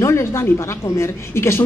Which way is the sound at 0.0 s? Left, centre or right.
Left.